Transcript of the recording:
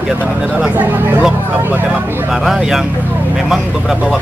Kegiatan ini adalah Bulog Kabupaten Lampung Utara yang memang beberapa waktu.